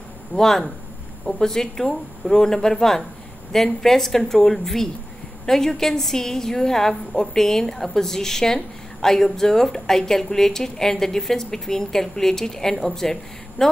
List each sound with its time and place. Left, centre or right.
0.3 s a woman's voice: centre